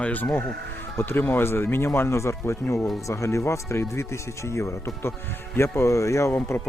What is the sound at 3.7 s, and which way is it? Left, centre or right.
Speech, left.